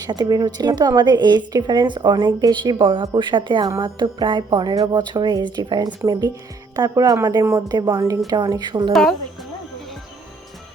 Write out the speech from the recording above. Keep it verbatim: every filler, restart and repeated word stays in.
সাথে বের হচ্ছিলাম। কিন্তু আমাদের এজ ডিফারেন্স অনেক বেশি। বড় আপুর সাথে আমার তো প্রায় পনেরো বছরের age difference maybe. তারপরে আমাদের মধ্যে বন্ডিংটা অনেক সুন্দর।